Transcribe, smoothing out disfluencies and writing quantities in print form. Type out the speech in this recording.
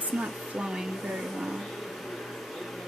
It's not flowing very well.